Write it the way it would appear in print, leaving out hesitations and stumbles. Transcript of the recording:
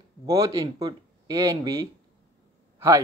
both input A and B high.